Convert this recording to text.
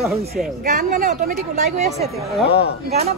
হৈছে। গান মানে অট'মেটিক ওলাই গৈ আছে তেওঁ গান।